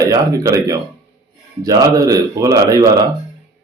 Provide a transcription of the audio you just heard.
யாருக்கு கிடைக்கும்? ஜாதகர் புகழ அடைவாரா?